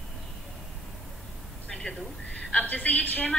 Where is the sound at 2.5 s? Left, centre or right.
Left.